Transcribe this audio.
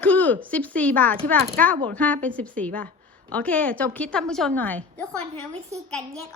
คือ 14 บาทใช่ป่ะ9บวก5เป็น 14 บาท โอเค จบคลิปท่านผู้ชมหน่อย ทุกคนฮะวิธีการแยก